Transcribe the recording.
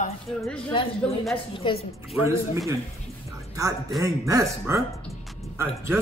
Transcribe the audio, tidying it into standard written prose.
This is really messy. Bro, this is making a god dang mess, bro. I just.